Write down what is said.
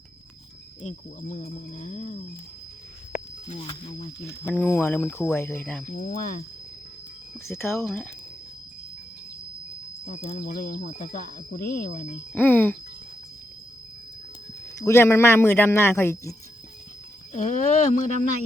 เองขัวเมื่อมื้อนะ งัวลงมากิน มันงัวหรือมันควายเคยดำ งัว สิเข้านะ ก็แต่มันบ่เลยหัวตะกะกูเด้วะนี่ กูอยากมันมามือดำหน้าเขาอีก เออ มือดำหน้า